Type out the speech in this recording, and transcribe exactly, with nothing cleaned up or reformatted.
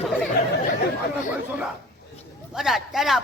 போய் சொல்றா. போடா, தடா.